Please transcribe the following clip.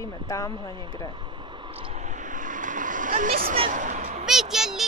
Tamhle někde. A my jsme viděli.